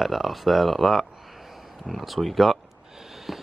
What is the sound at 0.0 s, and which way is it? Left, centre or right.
Speech, centre.